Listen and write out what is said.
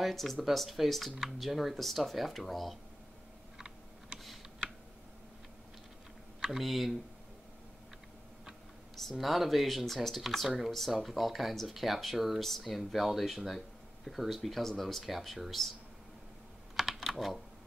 Is the best face to generate the stuff after all. I mean, so NonEvasions has to concern itself with all kinds of captures and validation that occurs because of those captures. Well,